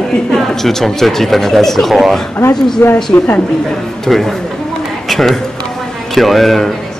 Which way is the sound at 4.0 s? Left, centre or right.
Centre.